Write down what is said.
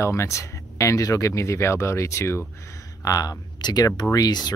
Elements, and it'll give me the availability to get a breeze through.